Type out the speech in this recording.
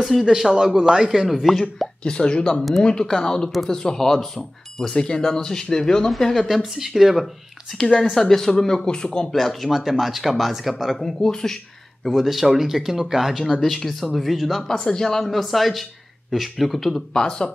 Esqueça de deixar logo o like aí no vídeo, que isso ajuda muito o canal do Professor Robson. Você que ainda não se inscreveu, não perca tempo e se inscreva. Se quiserem saber sobre o meu curso completo de Matemática Básica para Concursos, eu vou deixar o link aqui no card na descrição do vídeo. Dá uma passadinha lá no meu site, eu explico tudo passo a